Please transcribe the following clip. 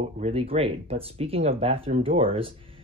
Really great. But speaking of bathroom doors,